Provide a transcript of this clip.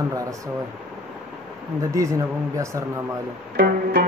را رسوي. د دې ځای نه به موږ بیا سرنامه الو.